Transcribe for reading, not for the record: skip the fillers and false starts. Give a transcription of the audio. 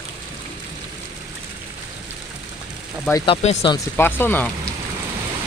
A Bahia tá pensando se passa ou não.